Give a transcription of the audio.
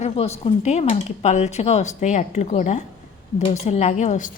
పోసుకుంటే మనకి పల్చగా వస్తాయి అట్లు కూడా, దోశల్లాగే వస్తాయి.